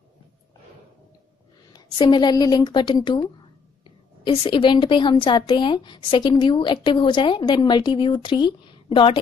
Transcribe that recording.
Similarly link button 2, इस event पे हम चाहते हैं second view active हो जाए, then multi view 3 dot.